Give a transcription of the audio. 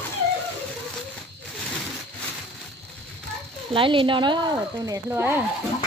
Lấy liền nó đó, tôi nè luôn.